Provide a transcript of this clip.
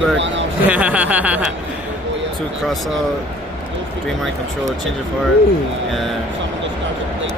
Two cross out, 3 mind control, change of heart, and.